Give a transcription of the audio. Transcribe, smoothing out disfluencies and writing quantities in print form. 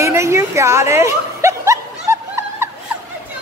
Dana, you got it.